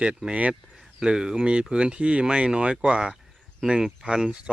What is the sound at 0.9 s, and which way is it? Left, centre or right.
Speech, centre.